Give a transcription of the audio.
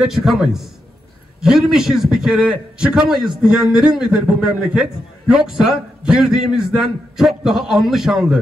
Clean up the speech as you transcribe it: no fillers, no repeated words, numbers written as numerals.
Çıkamayız. Girmişiz bir kere çıkamayız diyenlerin midir bu memleket? Yoksa girdiğimizden çok daha anlı şanlı.